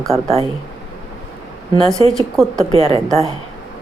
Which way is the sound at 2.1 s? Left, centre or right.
Centre.